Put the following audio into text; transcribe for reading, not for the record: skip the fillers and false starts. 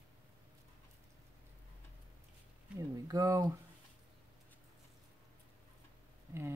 Here we go.